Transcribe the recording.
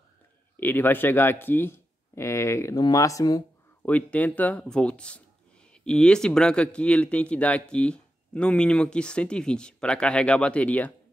Ele vai chegar aqui no máximo 80 volts. E esse branco aqui, ele tem que dar aqui no mínimo aqui 120 para carregar a bateria.